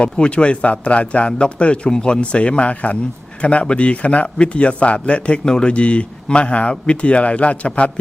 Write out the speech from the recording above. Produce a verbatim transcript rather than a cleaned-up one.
ผู้ช่วยศาสตราจารย์ดรชุมพลเสมาขันธ์คณบดีคณะวิทยาศาสตร์และเทคโนโลยี มหาวิทยาลัยราชภัฏ